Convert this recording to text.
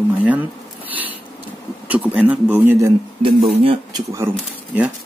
Lumayan cukup enak baunya dan baunya cukup harum ya.